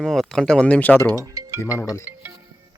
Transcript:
10 ಗಂಟೆ 1 ನಿಮಿಷ ಆದರೂ ವಿಮಾನ ನೋಡಲ್ಲಿ.